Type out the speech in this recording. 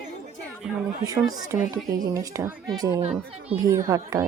মানে ভীষণ সিস্টেমেটিক এই জিনিসটা, যে ভিড় ভাট্টা।